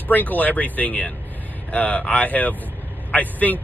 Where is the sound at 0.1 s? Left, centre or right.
Left.